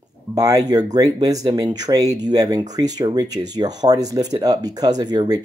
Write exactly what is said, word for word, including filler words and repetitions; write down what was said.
By your great wisdom in trade, you have increased your riches. Your heart is lifted up because of your riches.